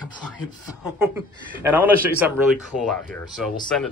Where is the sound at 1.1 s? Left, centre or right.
Centre.